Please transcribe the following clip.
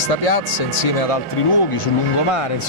Questa piazza insieme ad altri luoghi sul lungomare.